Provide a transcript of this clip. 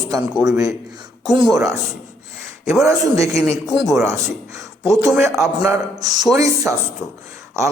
অবস্থান করবে কুম্ভ রাশি। এবার আসুন দেখে নিই কুম্ভ রাশি। প্রথমে আপনার শরীর স্বাস্থ্য।